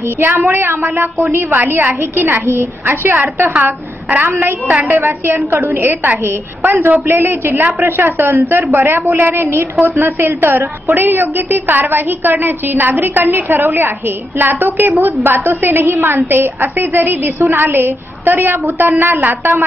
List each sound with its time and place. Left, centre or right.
0.2 s a woman's voice: right
4.2 s a woman's voice: right
9.1 s a woman's voice: right